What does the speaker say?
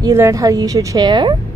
You learned how to use your chair?